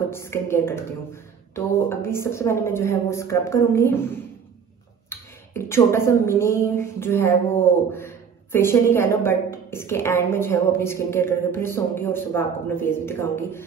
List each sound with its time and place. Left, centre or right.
0.1 s a woman's voice: centre